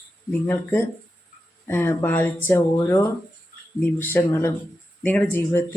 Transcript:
നിങ്ങൾക്ക് ബാധിച്ച ഓരോ നിമിഷങ്ങളും നിങ്ങളുടെ ജീവിതത്തിൽ.